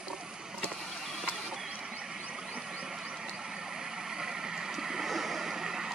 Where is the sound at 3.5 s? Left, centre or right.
Centre.